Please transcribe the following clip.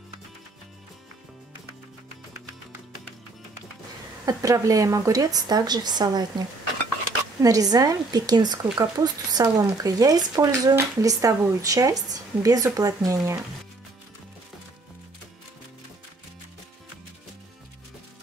Отправляем огурец также в салатник. Нарезаем пекинскую капусту соломкой. Я использую листовую часть без уплотнения.